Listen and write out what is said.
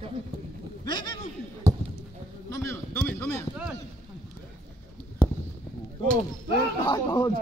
Vem, vem, vem. Domina, domina, domina.